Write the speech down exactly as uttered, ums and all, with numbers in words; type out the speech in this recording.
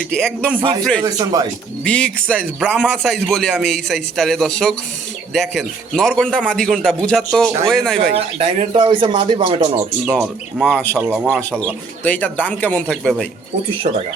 একদম full fresh. দেখছেন ভাই? Big size, Brahma size বলি আমি এই সাইজটারে। দর্শক দেখেন, নর কোনটা মাদি কোনটা বুঝার তো ওয়ে নাই ভাই। ডাইনেরটা হইছে মাদি, বামেটা নর। নর, মাশাল্লাহ মাশাল্লাহ। তো এইটার দাম কেমন থাকবে ভাই? পঁচিশশো টাকা।